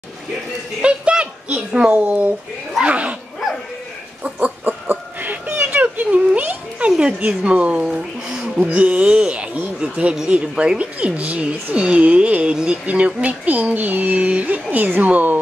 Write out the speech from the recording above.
Is that Gizmo? Are you talking to me? I love Gizmo. Yeah, he just had a little barbecue juice. Yeah, licking up my fingers. Gizmo.